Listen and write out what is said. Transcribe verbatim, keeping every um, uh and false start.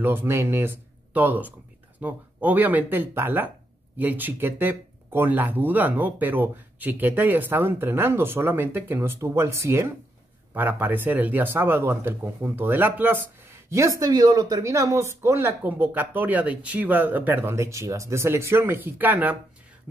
Los nenes, todos, compitas, ¿no? Obviamente el Tala y el Chiquete con la duda, ¿no? Pero Chiquete ha estado entrenando, solamente que no estuvo al cien para aparecer el día sábado ante el conjunto del Atlas. Y este video lo terminamos con la convocatoria de Chivas, perdón, de Chivas, de Selección Mexicana.